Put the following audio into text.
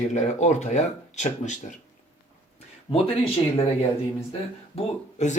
Şehirlere ortaya çıkmıştır. Modern şehirlere geldiğimizde bu özel